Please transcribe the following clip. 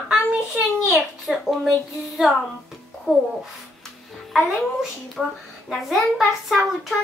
A mi się nie chce umyć ząbków. Ale musi, bo na zębach cały czas.